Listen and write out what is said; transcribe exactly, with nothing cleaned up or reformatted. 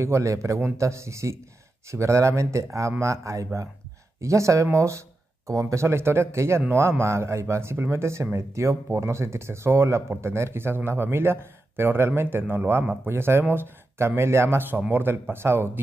Le pregunta si, si, si verdaderamente ama a Iván. Y ya sabemos cómo empezó la historia, que ella no ama a Iván, simplemente se metió por no sentirse sola, por tener quizás una familia, pero realmente no lo ama. Pues ya sabemos que Amelia ama su amor del pasado.